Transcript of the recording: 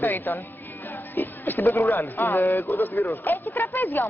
Ήταν. Στην Πετρουράλη, κοντά στην Πυρόσχο. Έχει τραπέζια.